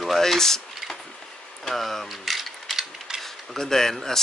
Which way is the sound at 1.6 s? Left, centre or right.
Centre.